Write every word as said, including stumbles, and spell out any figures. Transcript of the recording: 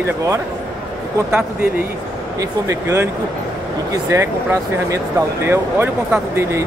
Agora. O contato dele aí, quem for mecânico e quiser comprar as ferramentas da Autel, olha o contato dele aí.